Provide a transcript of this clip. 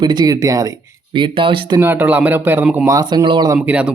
പിടിച്ച് കിട്ടിയാൽ മതി. വീട്ടാവശ്യത്തിനായിട്ടുള്ള അമരപ്പയർ നമുക്ക് മാസങ്ങളോളം നമുക്കിതിനകത്ത്.